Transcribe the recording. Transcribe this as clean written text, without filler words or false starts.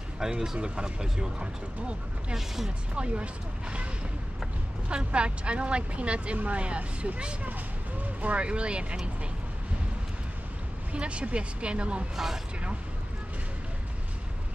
I think this is the kind of place you will come to. Oh, yeah, peanuts. All yours. Fun fact, I don't like peanuts in my soups. Or really in anything. Peanuts should be a standalone product, you know?